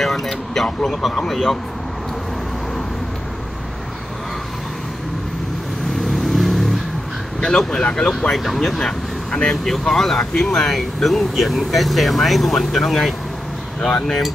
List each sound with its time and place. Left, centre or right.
0.0 s a sound: centre
0.8 s speech: centre
6.0 s vehicle: centre
7.3 s speech: centre